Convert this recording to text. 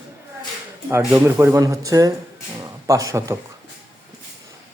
আর জমির পরিমাণ হচ্ছে 5 শতক।